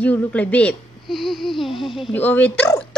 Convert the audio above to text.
You look like babe. You always.